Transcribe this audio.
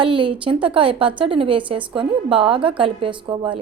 మళ్ళీ చింతకాయ పచ్చడిని వేసేసుకొని బాగా కలిపేసుకోవాలి.